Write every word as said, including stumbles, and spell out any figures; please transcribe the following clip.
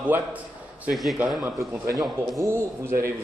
Boîte, ce qui est quand même un peu contraignant pour vous. Vous allez vous